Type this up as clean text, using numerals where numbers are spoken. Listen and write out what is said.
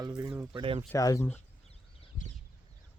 વીણવું પડે એમ છે આજનું.